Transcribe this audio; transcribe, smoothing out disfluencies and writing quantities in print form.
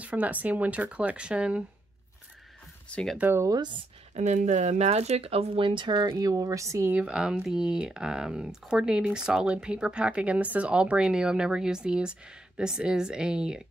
From that same winter collection. So you get those. And then the Magic of Winter, you will receive the coordinating solid paper pack. Again, this is all brand new. I've never used these. This is a